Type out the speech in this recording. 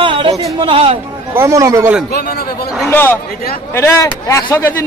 এটা 3 মণ হয়। কয় মণ হবে বলেন? এটা 100 কেজি।